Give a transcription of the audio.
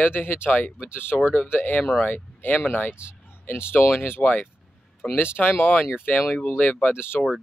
The Hittite with the sword of the Ammonites and stolen his wife. From this time on, your family will live by the sword.